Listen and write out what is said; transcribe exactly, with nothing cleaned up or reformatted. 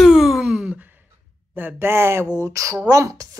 Boom! The bear will tromp.